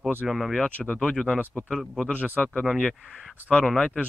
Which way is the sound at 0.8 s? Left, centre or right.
Centre.